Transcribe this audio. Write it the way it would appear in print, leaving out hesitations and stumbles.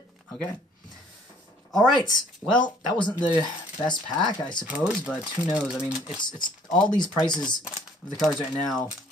Okay. All right. Well, that wasn't the best pack, I suppose, but who knows? I mean, it's all these prices of the cards right now.